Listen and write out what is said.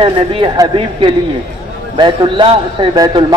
नबी हबीब के लिए बैतुल्लाह से बैतुल।